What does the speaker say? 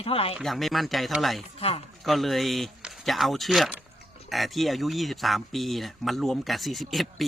เท่าไหร่ ยังไม่มั่นใจเท่าไหร่ ค่ะ ก็เลยจะเอาเชือกที่อายุ 23 ปีเนี่ยมารวมกับ 41 ปี